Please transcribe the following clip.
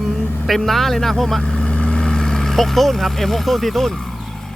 เต็มน้าเลยนะผมอะ60ครับ M6040